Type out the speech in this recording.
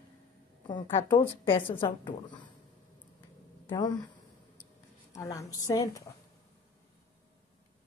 Com 14 peças ao todo. Então, olha lá no centro, ó.